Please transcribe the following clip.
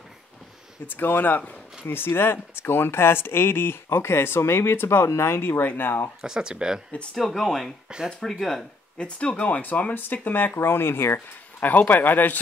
It's going up. Can you see that? It's going past 80. Okay, so maybe it's about 90 right now. That's not too bad. It's still going. That's pretty good. It's still going, so I'm going to stick the macaroni in here. I hope I just